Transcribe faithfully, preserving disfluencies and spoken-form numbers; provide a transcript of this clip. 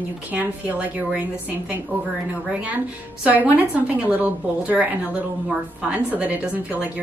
You can feel like you're wearing the same thing over and over again. So I wanted something a little bolder and a little more fun so that it doesn't feel like you're